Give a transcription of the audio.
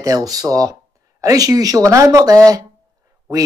Del Sur. And as usual, when I'm not there, we